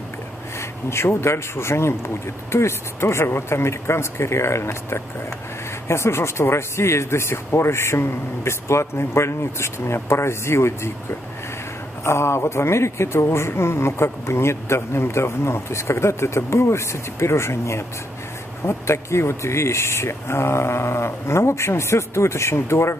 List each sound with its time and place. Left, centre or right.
0.6 s speech: left